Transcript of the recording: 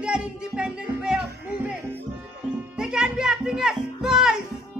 Their independent way of moving. They can be acting as spies.